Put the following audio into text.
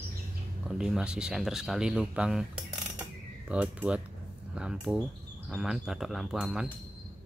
Kondisi masih center sekali, lubang baut buat lampu aman, batok lampu aman.